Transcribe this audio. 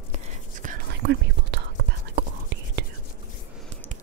It's kind of like when people talk about like old YouTube.